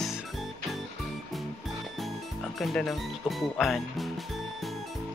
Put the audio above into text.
Ang ganda ng upuan.